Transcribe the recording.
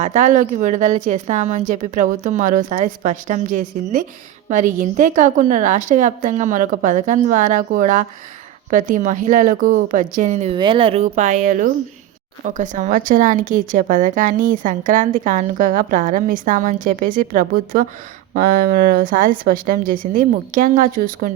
ఖాతాలోకి విడుదల చేస్తామని చెప్పి ప్రభుత్వం మరోసారి స్పష్టం చేసింది. మరి ఇంతే కాకుండా రాష్ట్ర వ్యాప్తంగా మరొక పథకం ద్వారా కూడా ప్రతి మహిళలకు 18,000 రూపాయలు ఒక సంవత్సరానికి ఇచ్చే పథకాన్ని సంక్రాంతి కానుకగా ప్రారంభిస్తామని చెప్పేసి ప్రభుత్వం మరోసారి స్పష్టం చేసింది. ముఖ్యంగా చూసుకుంటే.